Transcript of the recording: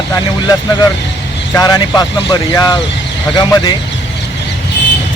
आणि उल्हासनगर 4 आणि 5 नंबर या भागामध्ये.